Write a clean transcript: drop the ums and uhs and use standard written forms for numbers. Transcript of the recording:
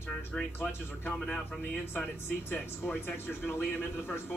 Turns green, clutches are coming out from the inside at C-Tex. Corey Texter's going to lead him into the first corner.